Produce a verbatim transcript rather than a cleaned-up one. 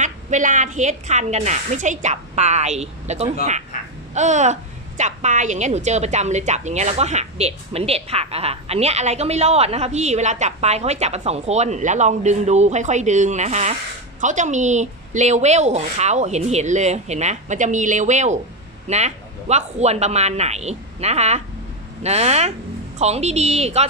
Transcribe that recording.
เวลา test คันกันอะไม่ใช่จับปลายแล้วก็หัก เออ จับปลายอย่างเงี้ยหนูเจอประจำเลยจับอย่างเงี้ยแล้วก็หักเด็ดเหมือนเด็ดผักอะค่ะ อันเนี้ยอะไรก็ไม่รอดนะคะ พี่เวลาจับปลายเขาให้จับกันสองคน แล้วลองดึงดูค่อยๆดึงนะคะเขาจะมีเลเวลของเขาเห็นเห็นเลยเห็นไหมมันจะมีเลเวลนะ ว่าควรประมาณไหนนะคะ นะ ของดีๆก็